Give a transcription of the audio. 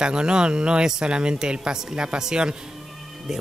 Tango. No es solamente la pasión de